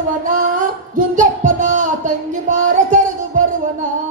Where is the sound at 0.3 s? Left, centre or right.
Right.